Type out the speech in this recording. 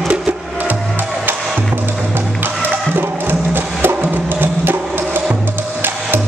(no speech)